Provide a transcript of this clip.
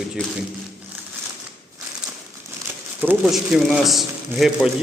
Летіти. Трубочки у нас Г-подібні.